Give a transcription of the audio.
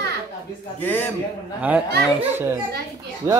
Game. I am set. Yeah.